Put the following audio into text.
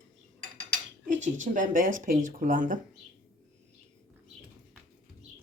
İçi için ben beyaz peynir kullandım.